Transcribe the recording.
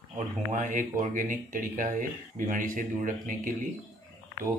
और धुआं एक ऑर्गेनिक तरीका है बीमारी से दूर रखने के लिए। तो।